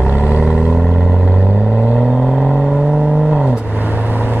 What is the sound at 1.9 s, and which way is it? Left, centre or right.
Vehicle, right.